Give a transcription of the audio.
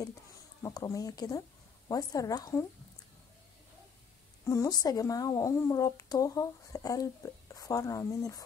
المكرمية كده، واسرحهم من النص يا جماعة، وأقوم ربطاها في قلب فرع من.